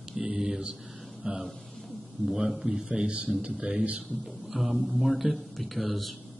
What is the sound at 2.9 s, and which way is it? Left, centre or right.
Speech, right.